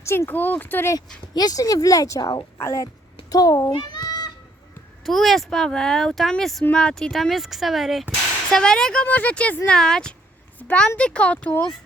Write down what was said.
Odcinku, który jeszcze nie wleciał, ale to... Tu jest Paweł, tam jest Mati, tam jest Ksawery. Ksawerego możecie znać z Bandy Kotów.